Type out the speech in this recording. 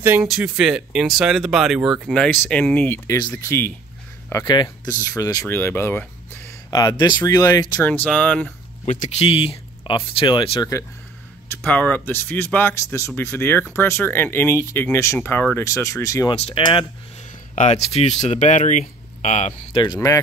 Thing to fit inside of the bodywork nice and neat is the key. Okay, this is for this relay, by the way. This relay turns on with the key off the taillight circuit to power up this fuse box. This will be for the air compressor and any ignition powered accessories he wants to add. It's fused to the battery. There's a